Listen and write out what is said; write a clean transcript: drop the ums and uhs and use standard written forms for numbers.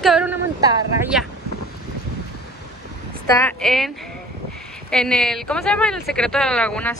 Que ver una mantarraya. Está en el, ¿cómo se llama? En el secreto de la Laguna.